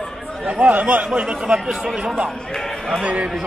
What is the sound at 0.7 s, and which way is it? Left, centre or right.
Speech, right.